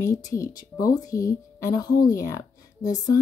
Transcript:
May teach, both he and Aholiab, the son